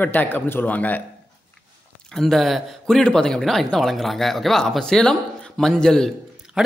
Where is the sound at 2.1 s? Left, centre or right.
Centre.